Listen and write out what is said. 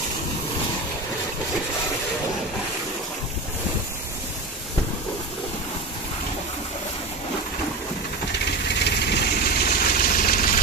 (no speech)